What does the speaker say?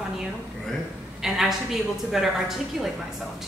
On you. Right. And I should be able to better articulate myself to